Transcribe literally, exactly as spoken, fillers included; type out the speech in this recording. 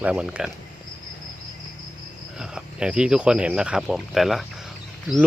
แล้วเหมือนกัน นะครับอย่างที่ทุกคนเห็นนะครับผมแต่ละ